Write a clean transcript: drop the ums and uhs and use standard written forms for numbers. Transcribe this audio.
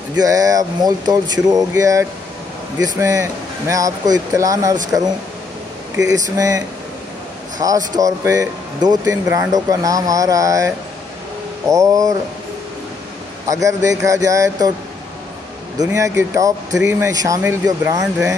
जो है अब मोल तोल शुरू हो गया है, जिसमें मैं आपको इत्तलान अर्ज़ करूं कि इसमें ख़ास तौर पे 2-3 ब्रांडों का नाम आ रहा है और अगर देखा जाए तो दुनिया की टॉप 3 में शामिल जो ब्रांड हैं।